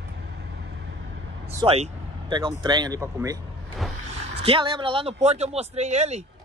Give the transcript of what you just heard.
Isso aí. Pegar um trem ali pra comer. Quem lembra lá no porto eu mostrei ele?